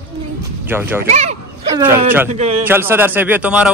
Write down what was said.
जाओ जाओ जाओ, चल चल चल सदर से भी तुम्हारा।